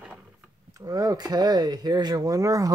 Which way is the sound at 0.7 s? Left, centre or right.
Right.